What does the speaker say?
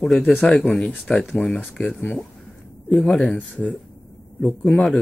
これで最後にしたいと思いますけれども、リファレンス60。